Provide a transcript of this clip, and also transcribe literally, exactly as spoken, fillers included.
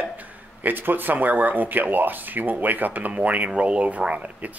It's put somewhere where it won't get lost. You won't wake up in the morning and roll over on it. It's